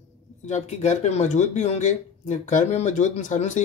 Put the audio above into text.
जो आपके घर पे मौजूद भी होंगे, घर में मौजूद मसालों से।